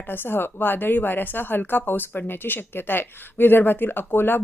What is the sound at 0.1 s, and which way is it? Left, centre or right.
Speech, left.